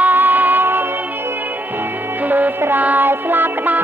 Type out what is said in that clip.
ភ្លឺស្រែស្លាបក្តា។